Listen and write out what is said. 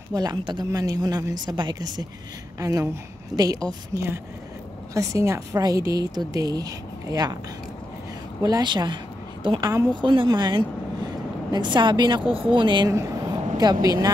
Wala ang taga-maneho namin sa bahay kasi ano, day off niya. Kasi nga Friday today. Kaya wala siya. Itong amo ko naman, nagsabi na kukunin gabi na.